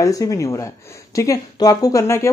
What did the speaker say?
से भी नहीं हो रहा है, ठीक है। तो आपको करना क्या है,